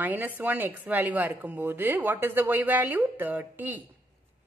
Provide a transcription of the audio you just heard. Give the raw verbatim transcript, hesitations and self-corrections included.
Minus one X வேல்யூவாக இருக்கும்போது what is the y value? Thirty.